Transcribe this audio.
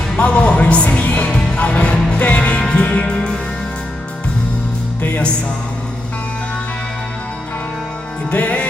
Малого й сім'ї, але де мій дім, де я сам, і де